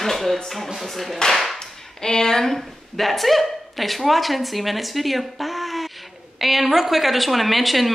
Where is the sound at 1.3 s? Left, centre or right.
Centre.